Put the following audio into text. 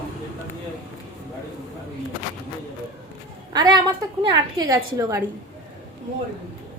আরে আমার তো এক্ষুনি আটকে গেছিল গাড়ি।